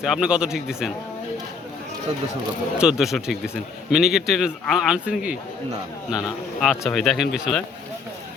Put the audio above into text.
আপনি কত ঠিক দিচ্ছেন? 1400 কত? 1400 ঠিক দিচ্ছেন। মিনিকেট আনছেন কি? না। না না। আচ্ছা ভাই, দেখেন বিষয়টা।